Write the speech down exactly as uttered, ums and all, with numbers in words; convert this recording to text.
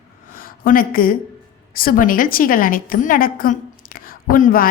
உனக்கு சுப நிகழ்ச்சிகள் அனைத்தும் நடக்கும். உன் வாழ்.